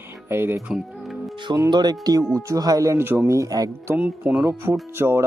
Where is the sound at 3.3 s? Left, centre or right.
Right.